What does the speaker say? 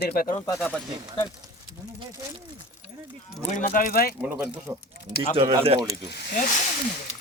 રૂપિયા કરો ને પાકા 25. ગુણ મગાવી ભાઈ. મનુભાઈ પૂછો. બહુ લીધું.